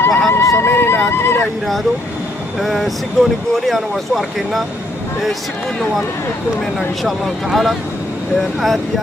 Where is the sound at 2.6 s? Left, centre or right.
Centre.